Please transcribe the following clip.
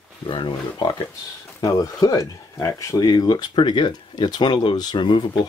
There are no other pockets. Now the hood actually looks pretty good. It's one of those removable